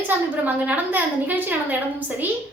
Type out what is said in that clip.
வேலுச்சாமிபுரம் அங்க நடந்த அந்த நிகழ்ச்சி நடந்த இடமும் சரி,